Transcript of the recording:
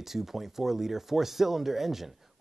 2.4-liter four-cylinder engine.